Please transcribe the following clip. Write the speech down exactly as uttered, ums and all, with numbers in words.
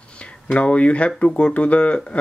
Now you have to go to the